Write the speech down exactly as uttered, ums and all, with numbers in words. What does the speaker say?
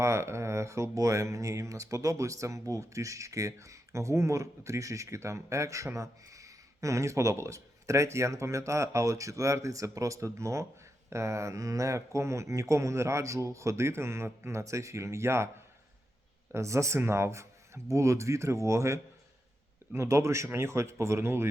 е, Хеллбоя мені іменно сподобались. Там був трішечки гумор, трішечки там екшена. Ну, мені сподобалось. Третій я не пам'ятаю, а от четвертий — це просто дно. Е, Нікому, нікому не раджу ходити на, на цей фільм. Я засинав, було дві тривоги. Ну, добре, що мені хоч повернули.